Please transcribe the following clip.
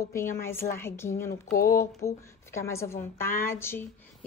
Roupinha mais larguinha no corpo, ficar mais à vontade.